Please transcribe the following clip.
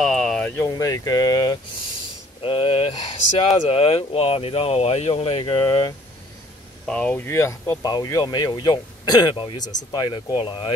用那个虾仁，哇，你知道吗？我还用那个鲍鱼啊，不过鲍鱼我没有用，鲍鱼只是带了过来。